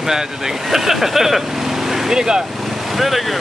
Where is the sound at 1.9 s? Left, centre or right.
Centre.